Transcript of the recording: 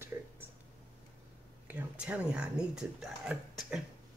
Girl, I'm telling you, I need to.